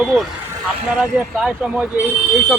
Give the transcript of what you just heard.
আপনারা যে প্রায় সময় যে এইসব।